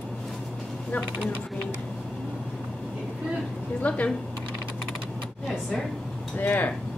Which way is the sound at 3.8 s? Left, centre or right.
Left.